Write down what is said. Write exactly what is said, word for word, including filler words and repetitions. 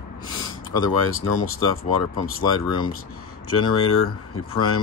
Otherwise, normal stuff, water pump, slide rooms, generator, you prime.